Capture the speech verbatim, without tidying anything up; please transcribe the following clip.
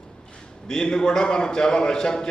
దీన్ని కూడా మనం చాలా రషప్.